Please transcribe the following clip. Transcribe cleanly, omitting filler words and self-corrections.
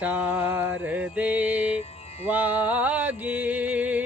शारदे वागी.